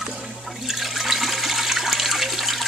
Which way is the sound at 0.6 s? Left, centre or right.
Centre.